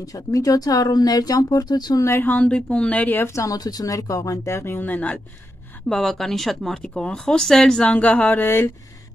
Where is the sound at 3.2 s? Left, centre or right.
Left.